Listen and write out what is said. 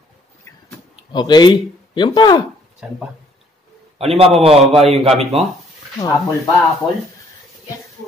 Okay? Yan pa. Saan pa? Ano yung mapababa yung gamit mo? Apple pa, Apple. Yes.